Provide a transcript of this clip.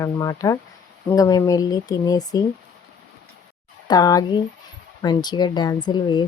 అనమాట. ఇంకా మేము వెళ్ళి తినేసి తాగి మంచిగా డ్యాన్సులు వేసి.